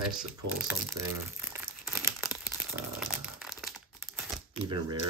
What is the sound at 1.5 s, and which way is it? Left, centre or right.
Crumpling, centre.